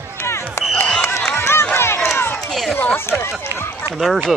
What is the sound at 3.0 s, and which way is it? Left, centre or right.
Run, left.